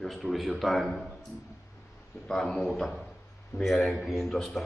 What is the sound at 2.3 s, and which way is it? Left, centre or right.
A man's voice, centre.